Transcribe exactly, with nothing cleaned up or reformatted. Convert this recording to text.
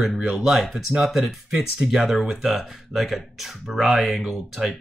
In real life. It's not that it fits together with a like a triangle type.